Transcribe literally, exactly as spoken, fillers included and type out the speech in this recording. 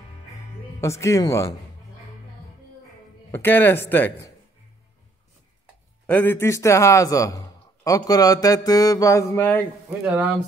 Az kim van. A keresztek. Ez itt Isten háza. Akkora a tető, bazd meg. Mindjárt rám.